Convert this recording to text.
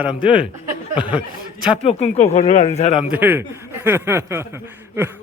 사람들, 차표 끊고 걸어가는 사람들.